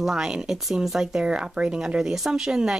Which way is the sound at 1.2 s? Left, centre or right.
Centre.